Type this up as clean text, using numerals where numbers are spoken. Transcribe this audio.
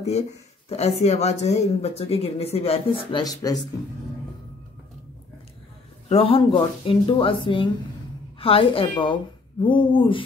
है, तो ऐसी आवाज जो है इन बच्चों के गिरने से भी आ रही थी, स्प्लैश स्प्लैश की। Rohan got into a swing high above, whoosh.